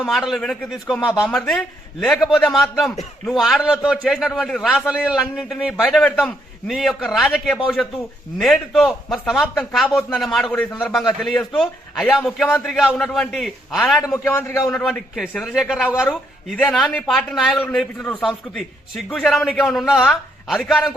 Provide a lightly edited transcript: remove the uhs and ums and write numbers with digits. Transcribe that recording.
మాటలు వెనక్కి తీసుకో మా బామ్మర్ది, లేకపోతే మాత్రం నువ్వు ఆడలతో చేసినటువంటి రాసలీలన్నింటినీ బయట పెడతాం. నీ యొక్క రాజకీయ భవిష్యత్తు నేటితో మరి సమాప్తం కాబోతుందన్న మాట కూడా ఈ సందర్భంగా తెలియజేస్తూ, అయ్యా ముఖ్యమంత్రిగా ఉన్నటువంటి ఆనాటి ముఖ్యమంత్రిగా ఉన్నటువంటి చంద్రశేఖరరావు గారు, ఇదేనా నీ పార్టీ నాయకులకు నేర్పించినటువంటి సంస్కృతి? సిగ్గు శరం నీకేమైనా ఉన్నదా? అధికారం.